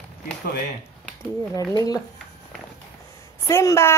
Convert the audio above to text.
తీసుకోవే. రన్నింగ్లో సింబా.